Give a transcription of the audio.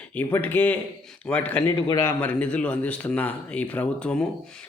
ఇప్పటికే వాటికన్నిటి కూడా మరి నిధులు అందిస్తున్న ఈ ప్రభుత్వము.